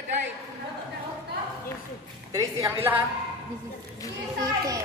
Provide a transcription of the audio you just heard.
Tracy, ang ila ha? 17.